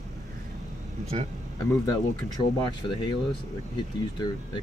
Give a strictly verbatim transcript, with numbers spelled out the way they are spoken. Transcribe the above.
That's it. I moved that little control box for the halos. Like hit the use their.